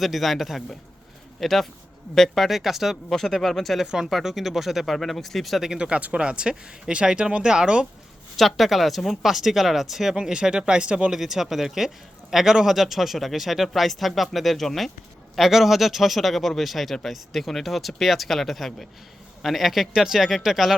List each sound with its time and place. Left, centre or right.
0.0 s a man's voice: centre
3.1 s speech: centre
3.8 s a man's voice: centre
4.9 s a man's voice: centre
5.6 s speech: right
8.4 s a man's voice: centre
10.2 s speech: right
11.1 s a man's voice: centre
15.4 s a man's voice: centre